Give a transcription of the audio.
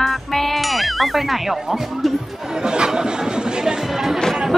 ากแม่ต้องไปไหนหรอ?